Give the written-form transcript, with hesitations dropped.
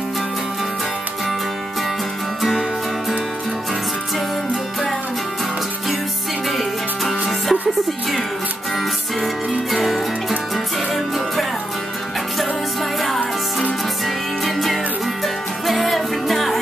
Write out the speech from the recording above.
So Daniel Brown, do you see me? 'Cause I see you sitting there. Daniel Brown, I close my eyes, I'm seeing you every night.